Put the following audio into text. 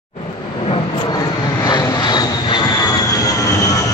(no speech)